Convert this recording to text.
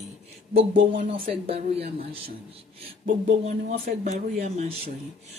Gbogbo wọn náà fẹ́ gba royal mansion yìí. Gbogbo wọn ni wọ́n fẹ́ gba royal mansion yìí.